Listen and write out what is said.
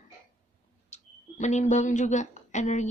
Menimbang juga energi.